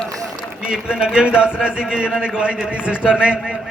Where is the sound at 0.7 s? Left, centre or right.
Centre.